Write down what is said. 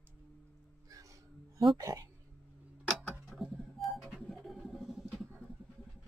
Okay.